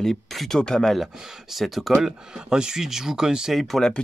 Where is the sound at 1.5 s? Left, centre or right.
Centre.